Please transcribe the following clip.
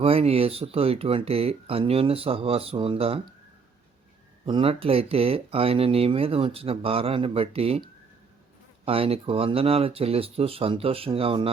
ఆయన యేసుతో ఇటువంటి అన్యోన్య సహవాసం ఉందా? ఉన్నట్లయితే ఆయన నీ మీద ఉంచిన భారాన్ని బట్టి ఆయనకు వందనాలు చెల్లిస్తూ సంతోషంగా ఉన్నా.